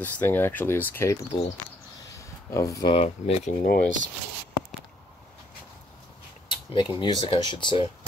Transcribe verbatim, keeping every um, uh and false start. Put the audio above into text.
This thing actually is capable of uh, making noise. Making music, I should say.